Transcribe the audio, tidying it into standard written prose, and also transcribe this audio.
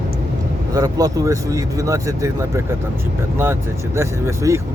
Зарплату ви своїх 12, наприклад, там, чи 15, чи 10 ви своїх.